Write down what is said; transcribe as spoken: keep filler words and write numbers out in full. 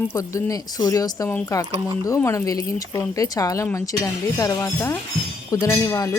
పొద్దున్నే సూర్యోస్తమం కాకముందు మనం వెలిగించుకుంటే చాలా మంచిదండి. తర్వాత కుదరని వాళ్ళు.